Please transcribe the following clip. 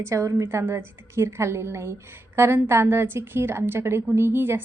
त्याच्यावर मी तांदळाची खीर खाल्लेली नाही, कारण तांदळाची खीर आमच्याकडे कुणीही जास्त.